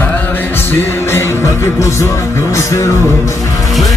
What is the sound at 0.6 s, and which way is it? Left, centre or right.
Music, left.